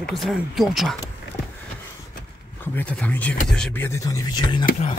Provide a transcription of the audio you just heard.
Pokazałem Dodge'a. Kobieta tam idzie, widzę, że biedy to nie widzieli naprawdę.